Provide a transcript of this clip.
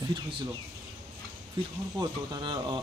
Fit হয়েছিল। Fit হওয়ার পর তো তারা।